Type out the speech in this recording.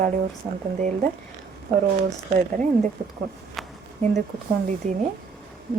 ಗಾಡಿ ಓಡಿಸು ಅಂತಂದು ಹೇಳಿದೆ. ಅವರು ಓಡಿಸ್ತಾ ಇದ್ದಾರೆ. ಹಿಂದೆ ಕೂತ್ಕೊಂಡಿದ್ದೀನಿ.